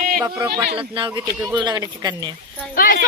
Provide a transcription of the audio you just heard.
बापराव पाटलाच नाव घेते की गुळदागड्याची कन्या.